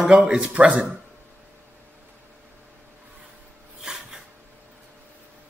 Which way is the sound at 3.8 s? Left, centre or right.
Centre.